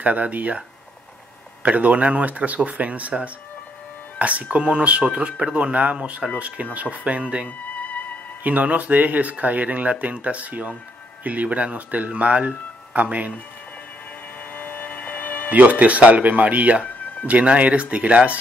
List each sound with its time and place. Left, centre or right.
0.0 s speech: right
1.6 s speech: right
7.4 s music: left
8.5 s speech: right
14.5 s a sound: left
15.5 s speech: right
16.8 s music: left
17.3 s speech: right